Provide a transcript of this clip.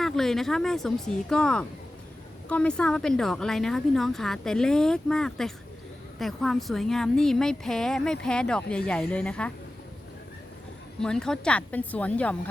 ากเลยนะคะ แม่สมศรีก็ไม่ทราบว่าเป็นดอกอะไรนะคะ พี่น้องคะแต่เล็กมากแต่ความสวยงามนี่ไม่แพ้ดอกใหญ่ ๆ เลยนะคะ เหมือนเขาจัดเป็นสวนหย่อมค่ะ